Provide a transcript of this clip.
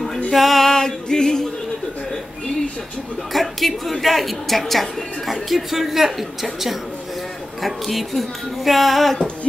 ラギカキフライチャチャ、カキフライチャチャ、カキフラギ。